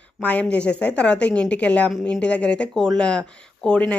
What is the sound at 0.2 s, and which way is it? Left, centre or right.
Speech, centre.